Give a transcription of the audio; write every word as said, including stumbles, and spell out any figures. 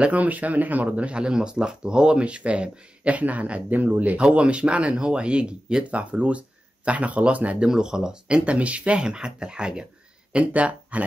لكن هو مش فاهم ان إحنا ما ردناش عليه لمصلحته، هو مش فاهم إحنا هنقدم له ليه. هو مش معنى ان هو هيجي يدفع فلوس فإحنا خلاص نقدم له خلاص. انت مش فاهم حتى الحاجة، انت.